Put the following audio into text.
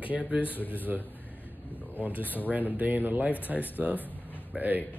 Campus or just on just a random day in the life type stuff. But hey,